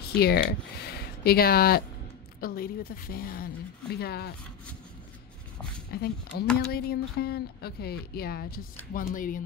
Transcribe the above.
Here we got a lady with a fan. We got, I think, only a lady in the fan. Okay, yeah, just one lady in